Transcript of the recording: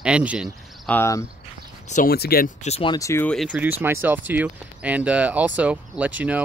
engine. So once again, just wanted to introduce myself to you and also let you know.